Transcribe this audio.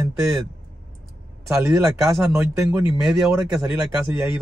Gente, salí de la casa, no tengo ni media hora que salí de la casa y hay